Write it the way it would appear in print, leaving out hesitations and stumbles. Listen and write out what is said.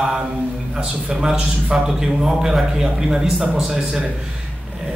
A soffermarci sul fatto che un'opera che a prima vista possa essere